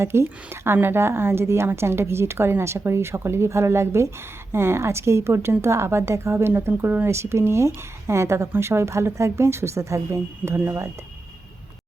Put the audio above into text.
থাকি। আপনারা যদি আমার চ্যানেলটা ভিজিট করেন, আশা করি সকলেরই ভালো লাগবে। আজকে এই পর্যন্ত, আবার দেখা হবে নতুন কোনো রেসিপি নিয়ে। ততক্ষণ সবাই ভালো থাকবেন, সুস্থ থাকবেন। ধন্যবাদ।